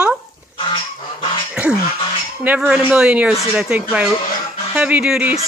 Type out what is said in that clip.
Never in a million years did I think my heavy-duty